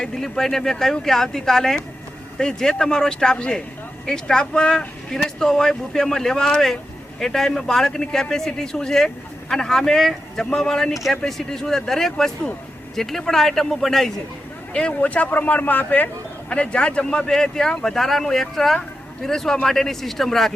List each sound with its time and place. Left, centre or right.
0.0 s a man's voice: centre
14.7 s a man's voice: centre